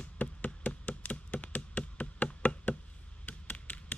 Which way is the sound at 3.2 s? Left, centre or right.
Left.